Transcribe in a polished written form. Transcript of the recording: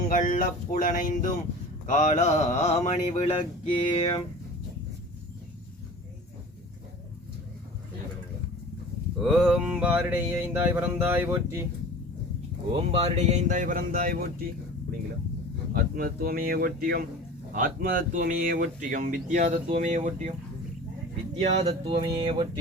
கள்ளப்புலனைந்தும் காளாமணி விளக்கே. ஓம் பாரிடை ஐந்தாய் பறந்தாய் போற்றி. ஓம் பாரிடை ஐந்தாய் பறந்தாய் போற்றி. அப்படிங்களா? ஆத்மத்துவமே ஒற்றியும், ஆத்மதத்துவமே ஒற்றியும், வித்யா தத்துவமே ஒற்றியும், வித்யா தத்துவமே ஒற்றி.